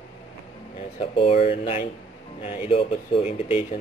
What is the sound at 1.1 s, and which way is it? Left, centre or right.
Speech, left.